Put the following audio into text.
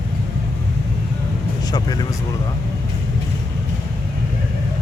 Şapelimiz burada.